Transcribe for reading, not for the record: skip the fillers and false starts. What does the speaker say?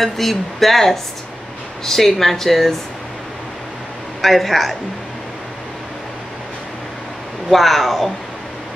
Of the best shade matches I've had. Wow.